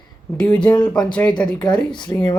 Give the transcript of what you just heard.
Divisional panchayat అధికారి శ్రీనివాస్.